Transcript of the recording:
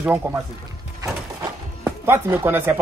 Ils vont commencer. Toi, tu ne me connaissais pas.